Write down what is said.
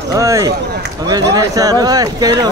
Oy, congratulations. Oi, kaino.